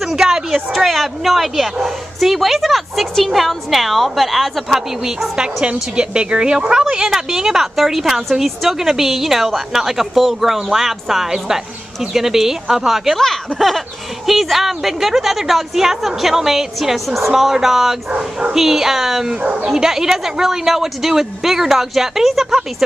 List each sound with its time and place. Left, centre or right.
0.1 s a woman's voice: centre
0.7 s speech: centre
5.4 s a woman's voice: right
13.2 s a woman's voice: centre
19.4 s speech: right
19.7 s a woman's voice: centre